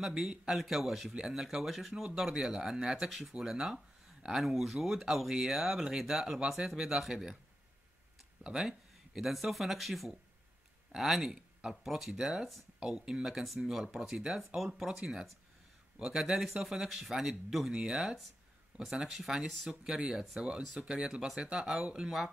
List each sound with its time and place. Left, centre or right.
0.0 s speech: centre
8.5 s speech: centre
19.7 s speech: centre